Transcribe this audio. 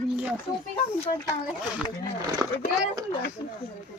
टोपी घालून पण चांगलं.